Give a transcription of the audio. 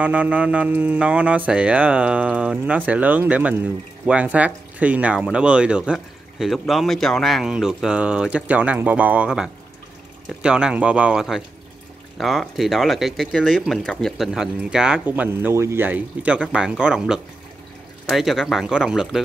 Nó sẽ lớn để mình quan sát khi nào mà nó bơi được á thì lúc đó mới cho nó ăn được, chắc cho nó ăn bo bo các bạn, chắc cho nó ăn bo bo thôi. Đó thì đó là cái clip mình cập nhật tình hình cá của mình nuôi như vậy để cho các bạn có động lực. Đấy, cho các bạn có động lực để.